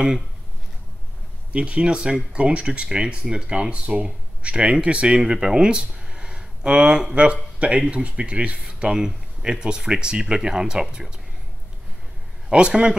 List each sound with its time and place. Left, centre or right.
1.5 s speech: right
12.4 s speech: centre